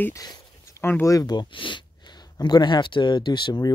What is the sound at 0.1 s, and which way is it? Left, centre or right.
Speech, left.